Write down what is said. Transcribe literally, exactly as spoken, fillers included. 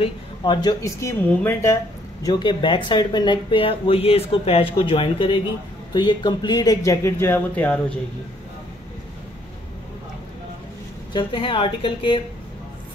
और जो इसकी मूवमेंट है जो कि बैक साइड पे नेक पे है, वो ये इसको पैच को ज्वाइन करेगी, तो ये कंप्लीट एक जैकेट जो है वो तैयार हो जाएगी। चलते हैं आर्टिकल के।